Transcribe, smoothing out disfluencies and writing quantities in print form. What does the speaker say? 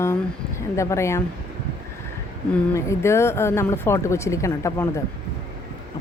എന്താ പറയുക, ഇത് നമ്മൾ ഫോർട്ട് കൊച്ചിയിലേക്കാണ് കേട്ടോ പോണത്.